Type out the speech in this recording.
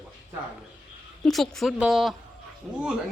ใช่ มันสุกสุดบ่ อู้ย